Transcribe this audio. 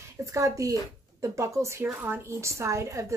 It's got the buckles here on each side of the